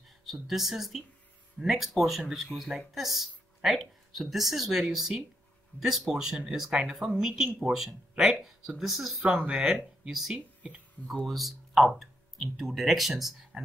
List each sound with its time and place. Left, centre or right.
0.2 s speech: centre
9.2 s speech: right
11.2 s speech: centre